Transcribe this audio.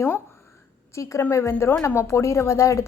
சீக்கிரமே வெந்துடும். நம்ம பொடி ரவை தான் எடுத்து.